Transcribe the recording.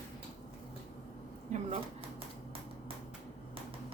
Nyamlop.